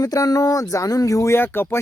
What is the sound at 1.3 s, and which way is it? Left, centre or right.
Speech, left.